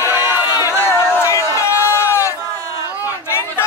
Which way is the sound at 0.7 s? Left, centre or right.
Left.